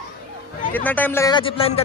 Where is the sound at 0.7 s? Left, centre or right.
Centre.